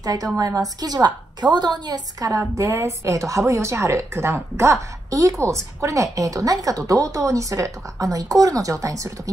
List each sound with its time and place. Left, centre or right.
0.0 s a woman's voice: right